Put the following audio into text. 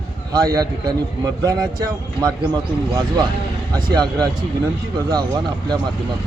हा या ठिकाणी मतदानाच्या माध्यमातून वाजवा अशी आग्रहाची विनंती वजा आव्हान आपल्या माध्यमातून.